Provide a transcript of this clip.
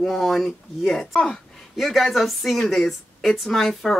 Worn yet. Oh, you guys have seen this. It's my